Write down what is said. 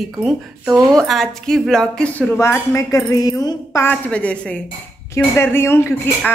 ठीक हूँ। तो आज की व्लॉग की शुरुआत मैं कर रही हूँ 5 बजे से। क्यों कर रही हूँ? क्योंकि।